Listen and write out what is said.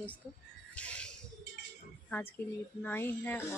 दोस्तों आज के लिए इतना ही है।